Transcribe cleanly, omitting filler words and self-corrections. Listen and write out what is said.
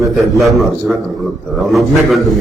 ಎಲ್ಲಾರನ್ನು ಅರ್ಜುನ ಕರ್ಕೊಂಡು ಹೋಗ್ತಾರೆ. ಅವನೊಬ್ಬನೇ ಗಂಡು.